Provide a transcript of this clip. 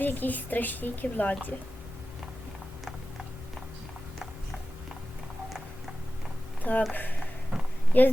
Якійсь страшній кімнаті. Так. Я